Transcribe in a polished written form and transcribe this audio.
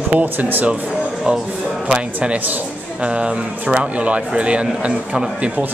Importance of playing tennis throughout your life, really, and kind of the importance.